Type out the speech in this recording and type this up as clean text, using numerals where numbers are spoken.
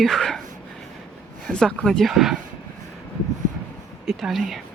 Закладів Італії.